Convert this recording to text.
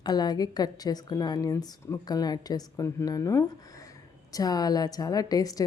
అలాగే కట్ చేసుకున్న ఆనియన్స్ ముక్కల్ని యాడ్ చేసుకుంటున్నాను. చాలా చాలా టేస్ట్గా.